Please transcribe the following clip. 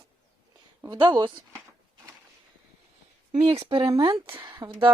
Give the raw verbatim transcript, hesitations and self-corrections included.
Вдалося. Мій експеримент вдався.